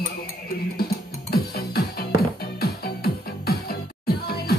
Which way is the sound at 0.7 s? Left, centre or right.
Left.